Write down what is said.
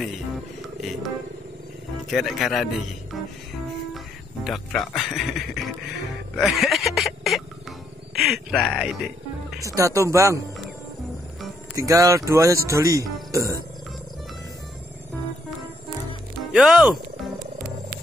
Kena karane iki. Ndok tok. Ra ini. Sudah tumbang. Tinggal dua sejoli. Yo.